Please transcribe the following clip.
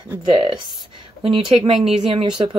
This. When you take magnesium, you're supposed